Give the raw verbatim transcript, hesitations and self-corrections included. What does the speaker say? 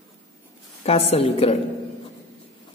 का समीकरण।